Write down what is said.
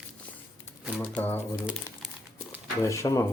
നമുക്ക് ആ ഒരു വിഷമം.